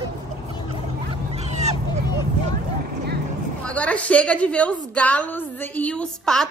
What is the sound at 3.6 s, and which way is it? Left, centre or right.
A woman's voice, centre.